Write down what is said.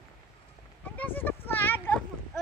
And this is the flag of